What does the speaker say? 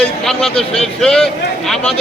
বাংলাদেশে এসে আমাদের।